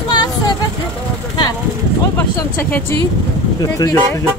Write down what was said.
Söhbətdir. Hə, o başdan çəkəcəyik. Getdi, getdi, getdi.